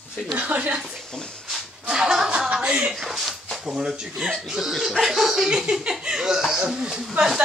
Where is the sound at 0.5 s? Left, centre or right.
Right.